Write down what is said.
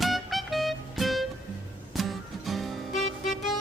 (no speech)